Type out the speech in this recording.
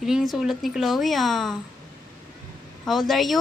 Galing ng sulat ni Chloe ah. How old are you?